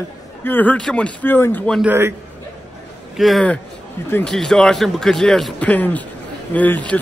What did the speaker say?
You're gonna hurt someone's feelings one day. Yeah, he thinks he's awesome because he has pins. And he's just